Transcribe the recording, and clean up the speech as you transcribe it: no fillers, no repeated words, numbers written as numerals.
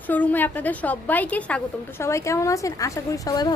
শোরুমে আপনাদের সবাইকে স্বাগতম। তো সবাই কেমন আছেন? আশা করি সবাই ভালো।